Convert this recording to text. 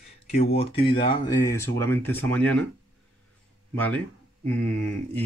Que hubo actividad seguramente esta mañana, ¿vale? Y